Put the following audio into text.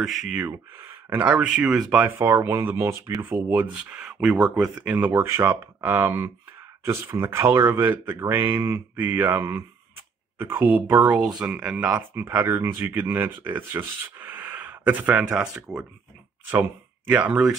Irish yew. And Irish yew is by far one of the most beautiful woods we work with in the workshop. Just from the color of it, the grain, the cool burls and knots and patterns you get in it. It's a fantastic wood. So yeah, I'm really